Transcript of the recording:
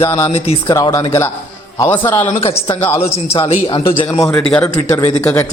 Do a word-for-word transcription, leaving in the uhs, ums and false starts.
విధానాన్ని తీసుకురావడానికి గల అవసరాలను ఖచ్చితంగా ఆలోచించాలి అంటూ జగన్మోహన్ రెడ్డి గారు ట్విట్టర్ వేదికగా.